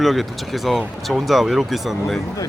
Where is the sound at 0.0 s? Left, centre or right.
Centre.